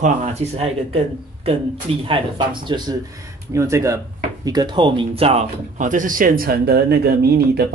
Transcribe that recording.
况啊，其实还有一个更厉害的方式，就是用这个一个透明罩，好，这是现成的那个迷你的。